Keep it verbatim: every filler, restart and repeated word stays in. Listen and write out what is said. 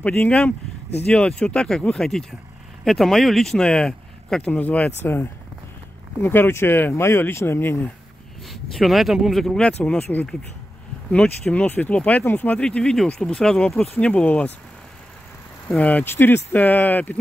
По деньгам сделать все так, как вы хотите. Это мое личное, как там называется, ну, короче, мое личное мнение. Все, на этом будем закругляться. У нас уже тут ночь, темно, светло. Поэтому смотрите видео, чтобы сразу вопросов не было у вас. четыреста пятнадцать.